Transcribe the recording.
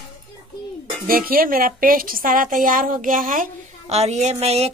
देखिए मेरा पेस्ट सारा तैयार हो गया है और ये मैं एक